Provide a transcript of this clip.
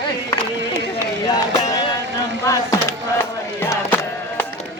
ನಮ್ಮ ಸರ್ಪವಯ್ಯಾಗ.